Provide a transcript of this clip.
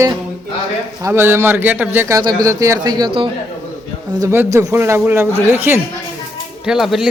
આ બાજુ અમારો ગેટઅપ જે કાં હતો બધો તૈયાર થઈ ગયો હતો અને તો બધું ફૂલડા બુલડા બધું વેખીને ઠેલા ભરી.